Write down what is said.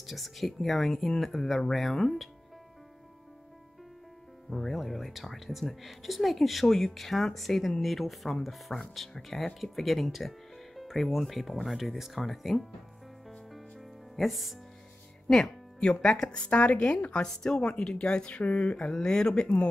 Just keep going in the round. Really, really tight, isn't it? Just making sure you can't see the needle from the front, okay? I keep forgetting to pre-warn people when I do this kind of thing. Yes. Now, you're back at the start again. I still want you to go through a little bit more.